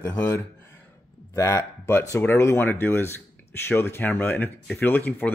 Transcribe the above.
The hood, that. But so what I really want to do is show the camera, and if you're looking for